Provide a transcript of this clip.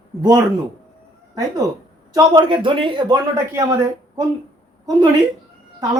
বর্ণ, তাই তো? চ বর্গের ধ্বনি বর্ণটা কি আমাদের? কোন কোন ধ্বনি?